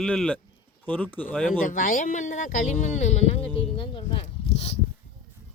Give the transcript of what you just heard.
இல்லை, பொறுக்கு வய. அந்த வயமண்ணு தான், களிமண் மண்ணாங்கட்டின்னு தான் சொல்கிறேன்.